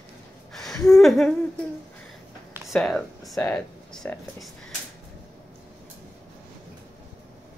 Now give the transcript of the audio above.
Sad, sad, sad face.